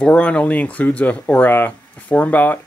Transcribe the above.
Voron only includes Formbot